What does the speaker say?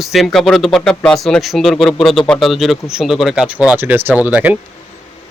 Same কাপড়ের dupatta plus অনেক সুন্দর করে পুরো দোপাট্টা জুড়ে খুব সুন্দর করে কাজ করা আছে ড্রেসটার মধ্যে দেখেন।